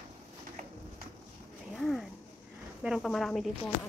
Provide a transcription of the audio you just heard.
Ayan. Meron pa marami dito.